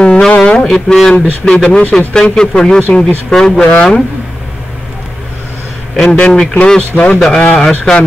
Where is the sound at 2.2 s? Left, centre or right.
Centre.